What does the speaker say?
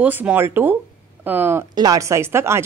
वो small to large size तक आ।